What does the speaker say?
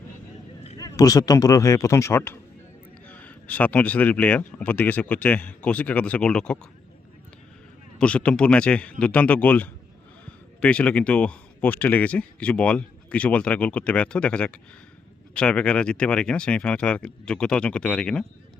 পুরুষোত্তমপুরের হয়ে প্রথম শট, 7 নম্বর জার্সিদের প্লেয়ার, অপরদিকে সেভ করছে কৌশিক একাদশের গোলরক্ষক। পুরুষোত্তমপুর ম্যাচে দুর্দান্ত গোল পেয়েছিল, কিন্তু পোস্টে লেগেছে। কিছু বল তারা গোল করতে ব্যর্থ। দেখা যাক ট্রাইব্রেকাররা জিততে পারে কিনা, সেমিফাইনাল খেলার যোগ্যতা অর্জন করতে পারে কিনা।